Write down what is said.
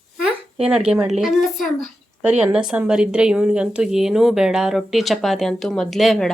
ಏನು ಅಡುಗೆ ಮಾಡಲಿ? ಅನ್ನ ಸಾಂಬಾರ್. ಬರೀ ಅನ್ನ ಸಾಂಬಾರು ಇದ್ದರೆ ಇವನಿಗಂತೂ ಏನೂ ಬೇಡ. ರೊಟ್ಟಿ ಚಪಾತಿ ಅಂತೂ ಮೊದಲೇ ಬೇಡ.